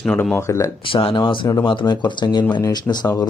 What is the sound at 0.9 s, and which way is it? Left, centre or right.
Speech, left.